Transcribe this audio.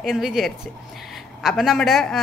എന്ന് വിചാരിച്ച്. അപ്പം നമ്മുടെ